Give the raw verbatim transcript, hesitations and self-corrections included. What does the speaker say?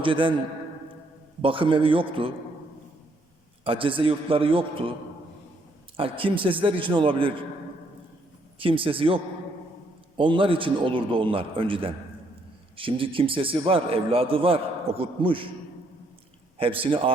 Önceden bakım evi yoktu. Aceze yurtları yoktu. Ha, kimsesizler için olabilir. Kimsesi yok. Onlar için olurdu onlar önceden. Şimdi kimsesi var, evladı var, okutmuş. Hepsini.